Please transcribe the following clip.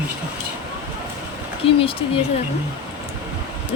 কি মিষ্টি দিয়েছে দেখো।